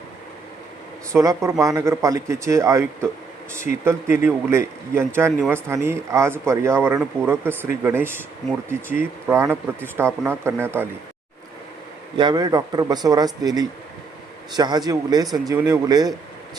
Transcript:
सोलापूर महानगरपालिकेचे आयुक्त शीतल तेली उगले यांच्या निवासस्थानी आज पर्यावरणपूरक श्री गणेश मूर्तीची प्राणप्रतिष्ठापना करण्यात आली. यावेळी डॉक्टर बसवराज तेली, शहाजी उगले, संजीवनी उगले.